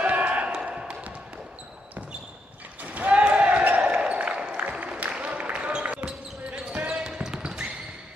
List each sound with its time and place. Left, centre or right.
0.0 s basketball bounce: right
2.8 s basketball bounce: right
3.8 s a sound: centre
6.0 s basketball bounce: centre